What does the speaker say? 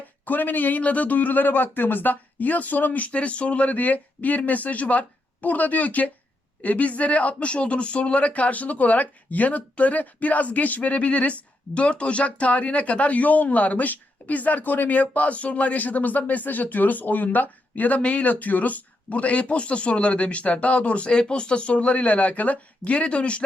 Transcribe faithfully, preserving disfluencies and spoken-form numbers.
Konami'nin yayınladığı duyurulara baktığımızda yıl sonu müşteri soruları diye bir mesajı var. Burada diyor ki e, bizlere atmış olduğunuz sorulara karşılık olarak yanıtları biraz geç verebiliriz. dört Ocak tarihine kadar yoğunlarmış. Bizler Konami'ye bazı sorunlar yaşadığımızda mesaj atıyoruz oyunda ya da mail atıyoruz. Burada e-posta soruları demişler. Daha doğrusu e-posta sorularıyla alakalı geri dönüşler.